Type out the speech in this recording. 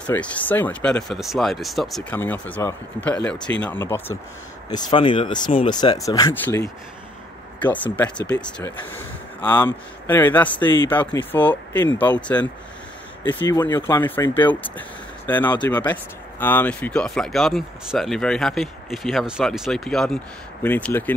It's just so much better for the slide. It stops it coming off as well. You can put a little T-nut on the bottom. It's funny that the smaller sets have actually got some better bits to it. Anyway, that's the Balcony 4 in Bolton. If you want your climbing frame built, then I'll do my best. If you've got a flat garden, certainly very happy. If you have a slightly slopey garden, we need to look into